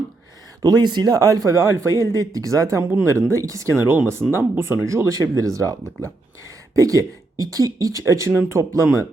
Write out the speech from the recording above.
Dolayısıyla alfa ve alfayı elde ettik. Zaten bunların da ikizkenar olmasından bu sonuca ulaşabiliriz rahatlıkla. Peki iki iç açının toplamı.